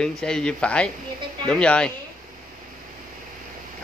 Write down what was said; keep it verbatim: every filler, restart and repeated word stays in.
Xe dịp phải. Đúng rồi.